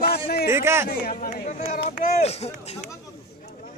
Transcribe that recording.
ठीक है।